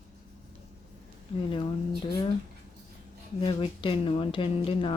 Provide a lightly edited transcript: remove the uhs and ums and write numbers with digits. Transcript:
இதில் 1, இதை விட்டு எண்ணுவோம். 2 4.